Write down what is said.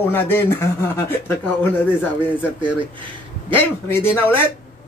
Una din. Nakauna din, sabi ni Sir Terry. Game, ready na ulit.